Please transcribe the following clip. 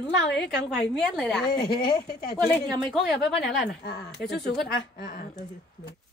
老的刚排面来啦。过来，也没讲也要把两来呢，也就说个啊。啊啊，都是。